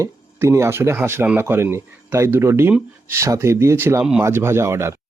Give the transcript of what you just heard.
তিনি আসলে হাঁস রান্না করেননি, তাই দুটো ডিম সাথে দিয়েছিলাম মাছ ভাজা অর্ডার।